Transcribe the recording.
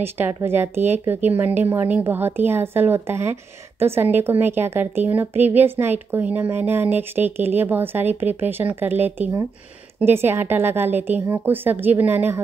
Start हो जाती है, क्योंकि मंडे मॉर्निंग बहुत ही हासिल होता है। तो संडे को मैं क्या करती हूँ ना, प्रीवियस नाइट को ही ना मैंने नेक्स्ट डे के लिए बहुत सारी प्रिपरेशन कर लेती हूँ। जैसे आटा लगा लेती हूँ, कुछ सब्जी बनाना।